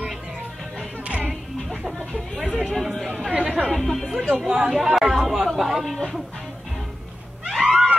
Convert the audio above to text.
Why is there a I know. It's like a long part to walk by.